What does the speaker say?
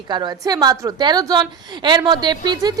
রয়েছে মাত্র 13 জন। এর মধ্যে পিজিটি।